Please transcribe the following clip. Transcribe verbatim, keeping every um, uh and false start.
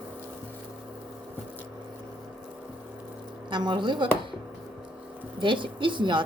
А можливо, десь і зняти.